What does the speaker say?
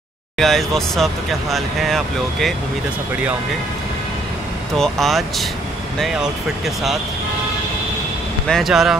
Guys what's up, तो क्या हाल है आप लोगों के? उम्मीद है सब बढ़िया होंगे। तो आज नए आउटफिट के साथ मैं जा रहा।